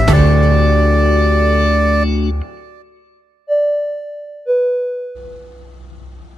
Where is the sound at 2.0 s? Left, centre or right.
Right.